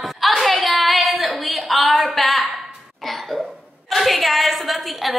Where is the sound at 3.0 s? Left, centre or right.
Centre.